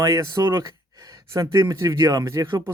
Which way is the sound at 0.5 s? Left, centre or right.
Right.